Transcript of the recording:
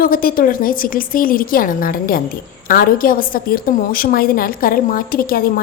രോഗത്തെ തുടർന്ന് ചികിത്സയിലിരിക്കെയാണ് നടന്റെ അന്ത്യം. ആരോഗ്യാവസ്ഥ തീർത്തും മോശമായതിനാൽ കരൾ മാറ്റിവെക്കാതെ.